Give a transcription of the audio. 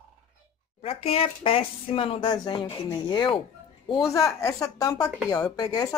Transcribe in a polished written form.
Pra quem é péssima no desenho que nem eu, usa essa tampa aqui, ó. Eu peguei essa